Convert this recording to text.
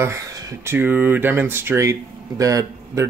To demonstrate that there